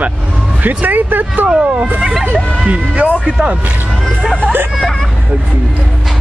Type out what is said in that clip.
Chytejte to! Jo, chytám.